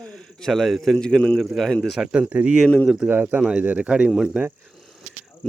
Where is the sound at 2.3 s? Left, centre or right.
Right.